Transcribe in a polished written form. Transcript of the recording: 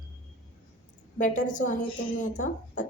Batter जो आहे तो मी आता.